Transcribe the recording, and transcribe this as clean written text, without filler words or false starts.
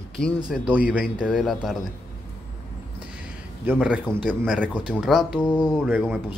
15, 2 y 20 de la tarde. Yo me recosté un rato, luego me puse